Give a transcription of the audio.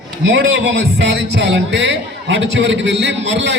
మూడవ బహుమతి సాధించాలంటే అటు చివరికి వెళ్ళి మరలా.